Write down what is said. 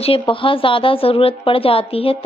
मुझे बहुत ज़्यादा ज़रूरत पड़ जाती है।